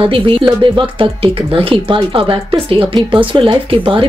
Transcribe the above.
शादी भी लंबे वक्त तक टिक नहीं पाई। अब एक्ट्रेस ने अपनी पर्सनल लाइफ के बारे